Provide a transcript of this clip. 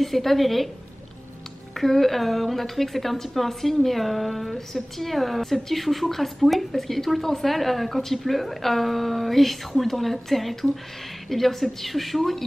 Il s'est avéré que on a trouvé que c'était un petit peu un signe, mais ce petit chouchou crasse-pouille, parce qu'il est tout le temps sale quand il pleut, il se roule dans la terre et tout, et bien ce petit chouchou